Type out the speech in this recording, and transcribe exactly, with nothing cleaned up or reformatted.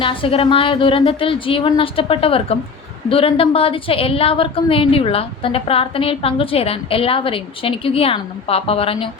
വിനാശകരമായ ദുരന്തത്തിൽ ജീവൻ നഷ്ടപ്പെട്ടവർക്കും ദുരന്തം ബാധിച്ച എല്ലാവർക്കും വേണ്ടിയുള്ള തന്റെ പ്രാർത്ഥനയിൽ പങ്കുചേരാൻ എല്ലാവരെയും ക്ഷണിക്കുകയാണെന്നും പാപ്പ പറഞ്ഞു.